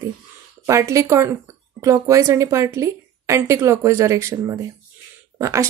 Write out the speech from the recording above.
Partly clockwise आणि partly anti clockwise डायरेक्शनमध्ये. मग अशा.